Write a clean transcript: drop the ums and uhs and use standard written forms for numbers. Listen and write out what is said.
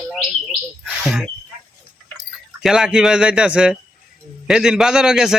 খেলা কিবা যাইতাছে, সেদিন বাজারও গেছে।